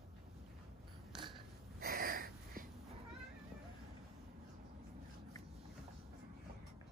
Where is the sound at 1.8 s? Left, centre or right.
Right.